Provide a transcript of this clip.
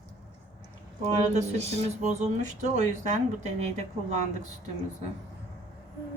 Bu arada sütümüz bozulmuştu. O yüzden bu deneyde kullandık sütümüzü.